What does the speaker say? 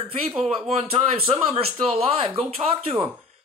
People at one time. Some of them are still alive. Go talk to them.